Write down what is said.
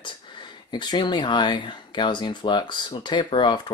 Extremely high Gaussian flux will taper off